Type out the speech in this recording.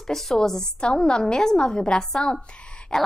Pessoas estão na mesma vibração,